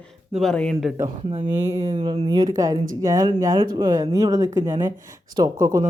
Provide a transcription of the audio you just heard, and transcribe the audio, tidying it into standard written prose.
എന്ന് പറയുന്നുണ്ട് കേട്ടോ. നീ ഒരു കാര്യം നീ ഇവിടെ നിൽക്ക്, ഞാൻ സ്റ്റോക്കൊക്കെ ഒന്ന്.